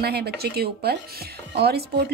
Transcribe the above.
है बच्चे के ऊपर। और इस पोटली।